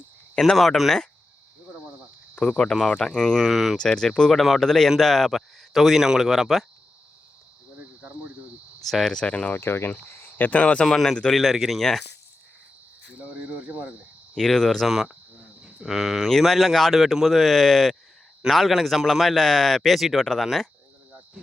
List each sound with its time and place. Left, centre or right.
0.4 s a man's voice: centre
2.3 s speech: centre
3.5 s a man's voice: centre
3.8 s speech: centre
4.4 s a man's voice: centre
7.8 s cricket: right
8.8 s speech: centre
9.2 s speech: left
9.6 s speech: left
10.6 s speech: centre
10.8 s a man's voice: centre
13.1 s cricket: right
14.3 s speech: centre
14.8 s a man's voice: centre